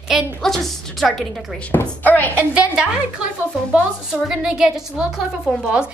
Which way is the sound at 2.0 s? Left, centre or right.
Left.